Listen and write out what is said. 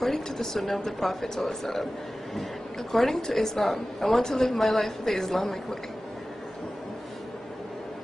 According to the Sunnah of the Prophet ﷺ. According to Islam, I want to live my life the Islamic way.